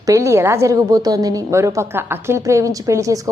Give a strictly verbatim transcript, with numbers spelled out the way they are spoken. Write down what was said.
పెళ్లి ఎలా జరగబోతోందని, మరోపక్క అఖిల్ ప్రేమించి పెళ్లి చేసుకో.